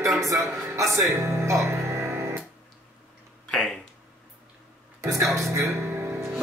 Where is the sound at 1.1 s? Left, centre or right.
Right.